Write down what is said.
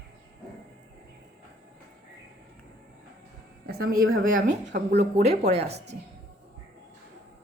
আমি এইভাবে আমি সবগুলো করে পরে আসছি।